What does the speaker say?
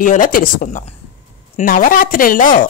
వీడియోలో తెలుసుకుందాం. నవరాత్రుల్లో